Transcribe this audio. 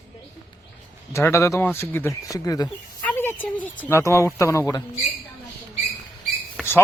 ঝাড়টা দে তোমার, শিগগির দে, শিগগির দে। আমি যাচ্ছি, আমি যাচ্ছি। না, তোমার উঠতে হবে না উপরে। সব।